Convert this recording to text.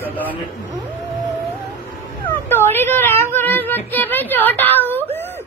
थोड़ी तो रहम करो इस बच्चे पे, छोटा हूँ।